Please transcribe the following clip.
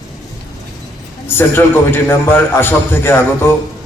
Central কমিটির member, Assam থেকে আগত।